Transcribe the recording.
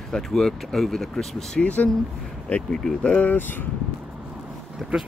That worked over the Christmas season. Let me do this. The Christmas